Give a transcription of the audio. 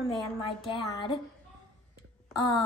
Man, my dad.